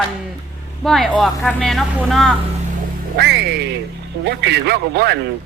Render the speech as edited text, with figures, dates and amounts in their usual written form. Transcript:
บ่ให้ออกคักแน่เนาะปูเนาะ เอ้ยบ่ถือเราก็บ่อัน